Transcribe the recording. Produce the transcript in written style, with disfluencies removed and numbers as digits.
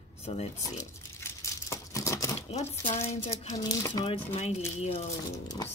So let's see. What signs are coming towards my Leos?